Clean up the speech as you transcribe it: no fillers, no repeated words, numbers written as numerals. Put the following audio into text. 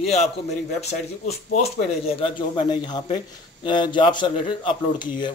ये आपको मेरी वेबसाइट की उस पोस्ट पे ले जाएगा जो मैंने यहाँ पे जॉब से रिलेटेड अपलोड की है।